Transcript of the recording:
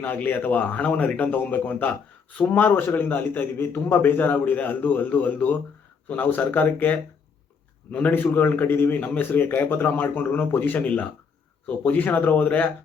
ಆಗಲಿ ಅಥವಾ ಹಣವನ್ನು ರಿಟರ್ನ್ ತೊಗೊಬೇಕು ಅಂತ ಸುಮಾರು ವರ್ಷಗಳಿಂದ ಅಲಿತಾ ಇದ್ದೀವಿ. ತುಂಬ ಬೇಜಾರಾಗ್ಬಿಟ್ಟಿದೆ ಅಲ್ದು ಅಲ್ದು ಅಲ್ದು. ಸೊ ನಾವು ಸರ್ಕಾರಕ್ಕೆ ನೋಂದಣಿ ಶುಲ್ಕಗಳನ್ನ ಕಟ್ಟಿದ್ದೀವಿ. ನಮ್ಮ ಹೆಸರಿಗೆ ಕ್ರಯಪತ್ರ ಮಾಡಿಕೊಂಡ್ರು ಪೊಸಿಷನ್ ಇಲ್ಲ. ಸೊ ಪೊಸಿಷನ್ ಹತ್ರ ಹೋದರೆ.